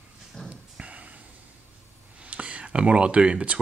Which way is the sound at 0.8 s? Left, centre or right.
Right.